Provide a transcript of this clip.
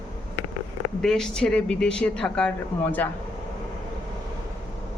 দেশ ছেড়ে বিদেশে থাকার মজা।